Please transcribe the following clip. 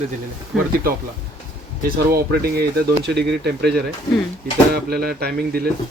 दिलेले आहे वरती टॉपला. हे सर्व ऑपरेटिंग आहे. इथं 200 डिग्री टेम्परेचर आहे. इथं आपल्याला टायमिंग दिले.